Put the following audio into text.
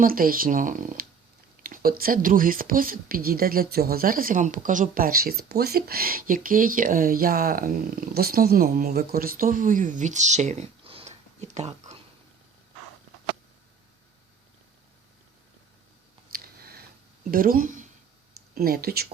Автоматично. Оце другий спосіб підійде для цього. Зараз я вам покажу перший спосіб, який я в основному використовую в відшиві. І так, беру ниточку.